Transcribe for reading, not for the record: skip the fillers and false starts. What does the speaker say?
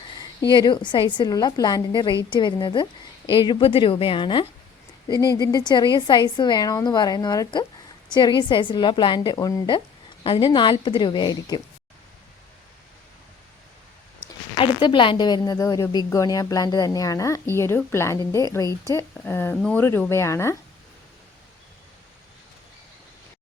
ഈ ഒരു സൈസിലുള്ള പ്ലാന്റിന്റെ റേറ്റ് വരുന്നത് 70 രൂപയാണ്. ഇതിന്റെ ചെറിയ സൈസ് വേണമെന്ന് പറയുന്നവർക്ക് ചെറിയ സൈസിലുള്ള പ്ലാന്റ് ഉണ്ട്. അതിന് 40 രൂപയായിരിക്കും. അടുത്ത പ്ലാന്റ് വരുന്നത് ഒരു ബിഗോണിയ പ്ലാന്റ് തന്നെയാണ്. ഈ ഒരു പ്ലാന്റിന്റെ റേറ്റ് 100 രൂപയാണ്.